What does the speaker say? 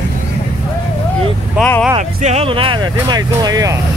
E, ó, encerramos nada, tem mais um aí, ó.